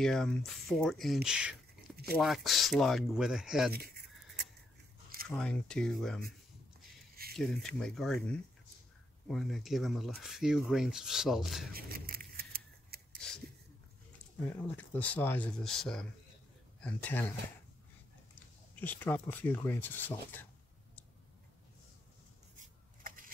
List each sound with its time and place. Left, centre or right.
0.0 s speech: centre
5.3 s speech: centre
7.3 s speech: centre
11.7 s scissors: right
14.4 s speech: centre
18.8 s speech: centre
23.0 s a sound: right